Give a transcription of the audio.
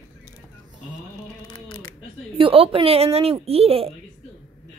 You open it and then you eat it.